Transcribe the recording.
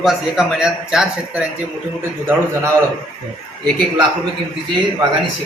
जवळपास एका महिन्यात चार शेतकऱ्यांचे मोठे मोठे दुधाळू जनावरं 1-1 लाख रुपये किमतीचे वाघाने.